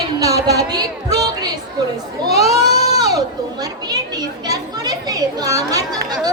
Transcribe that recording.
না দাদি, প্রোগ্রেস করেছে। ও, তোমার বিয়ে ডিসকাস করেছে, তো আমার জন্য তো।